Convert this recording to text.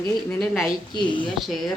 ഇതിനെ ലൈക്ക് ചെയ്യുക, ഷെയർ.